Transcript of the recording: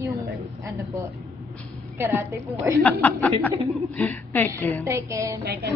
Yung ano po, karate po ba yun? Tekken. Tekken.